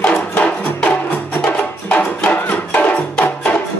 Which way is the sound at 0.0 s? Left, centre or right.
Left.